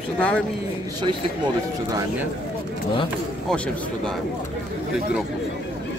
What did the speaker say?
Sprzedałem i 6 tych młodych sprzedałem, nie? No. 8 sprzedałem tych grochów.